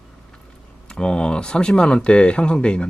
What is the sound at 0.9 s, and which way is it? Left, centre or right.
Speech, centre.